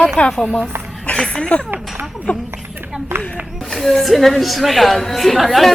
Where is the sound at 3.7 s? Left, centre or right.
Centre.